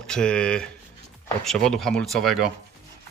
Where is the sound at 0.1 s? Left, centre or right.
Centre.